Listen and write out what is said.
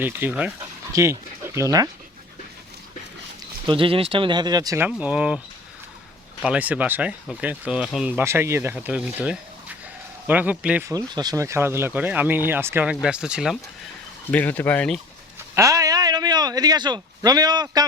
Retriever কি লোনা। তো যে জিনিসটা আমি দেখাতে যাচ্ছিলাম, ও পালাইছে বাসায়। ওকে, তো এখন বাসায় গিয়ে দেখাতে হবে ভিতরে। ওরা খুব প্লেফুল, সবসময় খেলাধুলা করে। আমি আজকে অনেক ব্যস্ত ছিলাম, বের হতে পারিনি। আয় আয় রোমিও, এদিকে আসো। রোমিও কাম।